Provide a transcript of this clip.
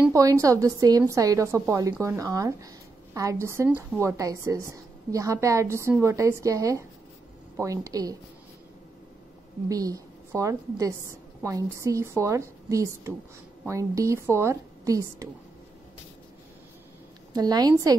Points of the same side of a polygon are adjacent vertices. यहाँ पे adjacent vertices क्या है? Point A, B for this, point C for these two, point D for these two. The line segment.